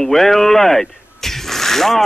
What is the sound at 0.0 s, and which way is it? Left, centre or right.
Speech, centre.